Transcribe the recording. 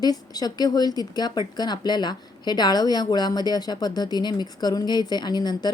शक्य होईल तितक्या पटकन आपल्याला हे डाळव या गुळामध्ये अशा पद्धतीने मिक्स करून घ्यायचे आणि नंतर.